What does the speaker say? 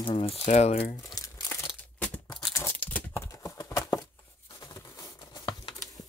From the seller.